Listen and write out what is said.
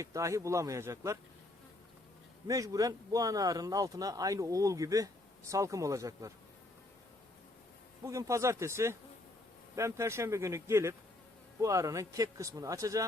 Dahi bulamayacaklar. Mecburen bu ana arının altına aynı oğul gibi salkım olacaklar. Bugün pazartesi. Ben perşembe günü gelip bu arının kek kısmını açacağım.